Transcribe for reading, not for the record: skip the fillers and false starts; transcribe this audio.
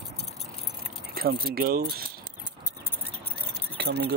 It comes and goes. It comes and goes.